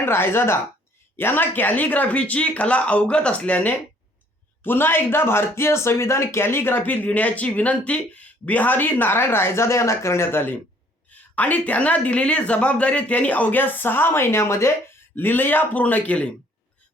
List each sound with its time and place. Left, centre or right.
0.0 s speech: left
4.6 s speech: left
11.1 s speech: left
15.1 s speech: left